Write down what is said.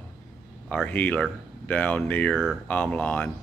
our healer, down near Amlan.